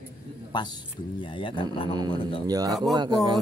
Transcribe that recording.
Pas bengi ya kan ora ngomong ngono to. Ya aku apa-apa.